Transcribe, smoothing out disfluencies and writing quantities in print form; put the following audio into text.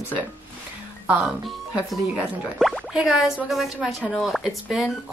So hopefully you guys enjoy. Hey guys, welcome back to my channel. It's been